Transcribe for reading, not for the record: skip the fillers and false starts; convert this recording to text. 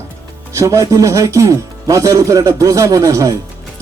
সময় দিলে হয় কি, মাথার উপর একটা বোঝা মনে হয়।